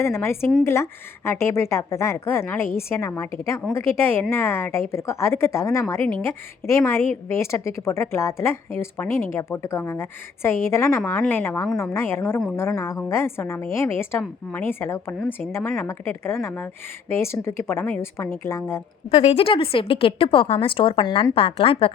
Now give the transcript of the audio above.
இந்த மாதிரி சிங்கிளாக டேபிள் டாப்பு தான் இருக்குது. அதனால் ஈஸியாக நான் மாட்டிக்கிட்டேன். உங்ககிட்ட என்ன டைப் இருக்கோ அதுக்கு தகுந்த மாதிரி நீங்கள் இதே மாதிரி வேஸ்ட்டாக தூக்கி போடுற கிளாத்தில் யூஸ் பண்ணி நீங்கள் போட்டுக்கோங்க. ஸோ இதெல்லாம் நம்ம ஆன்லைனில் வாங்கினோம்னா 200 300 ஆகுங்க. ஸோ நம்ம ஏன் வேஸ்ட்டாக மணி செலவு பண்ணணும்? ஸோ இந்த மாதிரி நம்மக்கிட்ட இருக்கிறத நம்ம வேஸ்ட்டுன்னு தூக்கி போடாமல் யூஸ் பண்ணிக்கலாங்க. இப்போ வெஜிடபிள்ஸ் எப்படி கெட்டு போகாமல் ஸ்டோர் பண்ணலான்னு பார்க்கலாம். இப்போ.